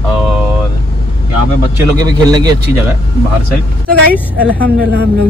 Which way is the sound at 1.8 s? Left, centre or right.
Centre.